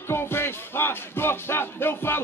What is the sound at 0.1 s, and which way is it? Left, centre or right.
Music, left.